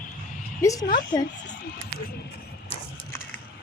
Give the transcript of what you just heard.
Yusuf, ne yapıyorsun?